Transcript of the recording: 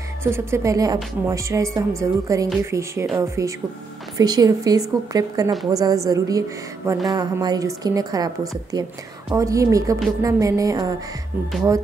सो सबसे पहले अब मॉइस्चराइज़ तो हम ज़रूर करेंगे, फेस को प्रेप करना बहुत ज़्यादा ज़रूरी है, वरना हमारी जो स्किन है ख़राब हो सकती है। और ये मेकअप लुक ना मैंने बहुत।